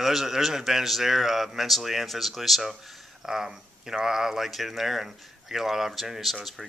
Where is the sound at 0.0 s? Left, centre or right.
Centre.